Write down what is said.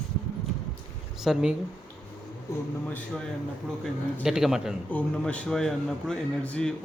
Sir, మీకు? ఓం నమ శివాయ అన్నప్పుడు ఒక ఎనర్జీ. గట్టిగా మాట్లాడండి. ఓం నమ శివాయ అన్నప్పుడు ఎనర్జీ.